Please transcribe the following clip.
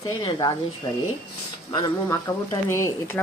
నేను రాజేశ్వరి. మనము మక్కబుట్టని ఇట్లా.